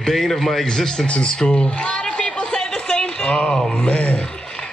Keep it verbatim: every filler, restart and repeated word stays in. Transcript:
Bane of my existence in school. A lot of people say the same thing. Oh, man.